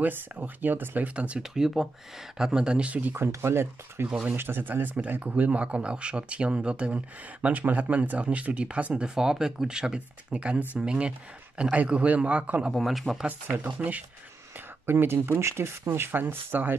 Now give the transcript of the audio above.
Auch hier, das läuft dann so drüber. Da hat man dann nicht so die Kontrolle drüber, wenn ich das jetzt alles mit Alkoholmarkern auch schattieren würde. Und manchmal hat man jetzt auch nicht so die passende Farbe. Gut, ich habe jetzt eine ganze Menge an Alkoholmarkern, aber manchmal passt es halt doch nicht. Und mit den Buntstiften, ich fand es sah halt